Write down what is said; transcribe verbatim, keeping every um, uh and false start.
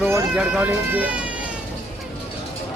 Road जळगावले जे.